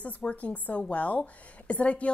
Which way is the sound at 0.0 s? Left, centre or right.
Left.